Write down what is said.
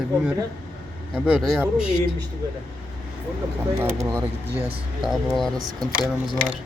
Bilmiyorum. Ya böyle yapmış işte. Eğilmişti böyle. Daha buralara gideceğiz. Daha buralarda sıkıntılarımız var.